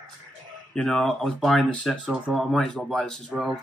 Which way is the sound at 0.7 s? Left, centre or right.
Centre.